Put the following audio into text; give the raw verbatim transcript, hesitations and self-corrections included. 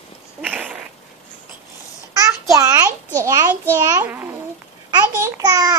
啊，姐姐姐，啊这个。